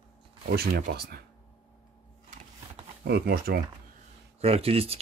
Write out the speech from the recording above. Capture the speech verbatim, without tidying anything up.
Очень опасно. Вот можете вам характеристики.